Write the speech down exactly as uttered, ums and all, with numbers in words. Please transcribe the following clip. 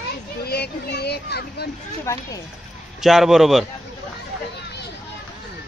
एक मी एक आणि कोण शुभांगी. चार बरोबर.